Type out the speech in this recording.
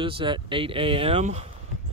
At 8 a.m.